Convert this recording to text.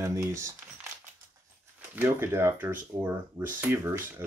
And these yoke adapters, or receivers as